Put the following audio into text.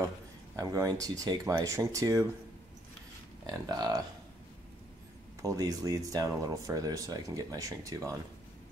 I'm going to take my Shrinktube and pull these leads down a little further so I can get my shrink tube on.